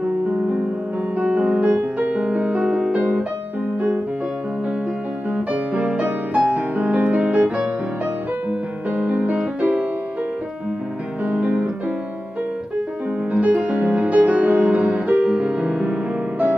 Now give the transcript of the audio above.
(no speech)